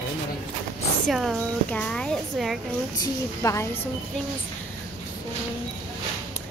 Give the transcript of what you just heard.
So guys, we are going to buy some things for.